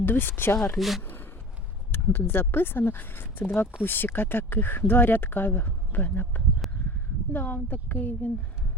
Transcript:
Дідусь Чарлі. Тут записано, це два кущика таких, два рядка Бенап. Да, такий він.